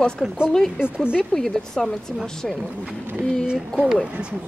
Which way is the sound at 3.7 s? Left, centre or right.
Centre.